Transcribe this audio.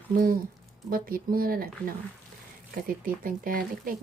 มือ บ่ติดมือเลยแหละพี่น้อง ก็สิติดตั้งแต่เล็กๆ